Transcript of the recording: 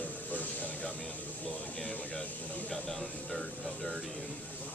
First kind of got me into the flow of the game. I got down in the dirt, got dirty, and